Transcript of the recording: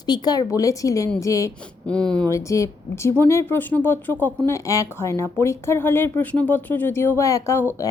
Speaker বলেছিলেন যে জীবনের প্রশ্নপত্র কখনো এক হয় না। পরীক্ষার হলের প্রশ্নপত্র যদিও বা